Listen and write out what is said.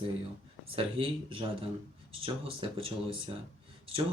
Сергій Жадан. З чого все почалося? З чого